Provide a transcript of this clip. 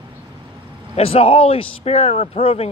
Is the Holy Spirit reproving